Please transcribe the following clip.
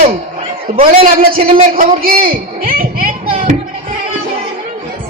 বলেন, আপনার ছেলে মেয়ের খবর কি?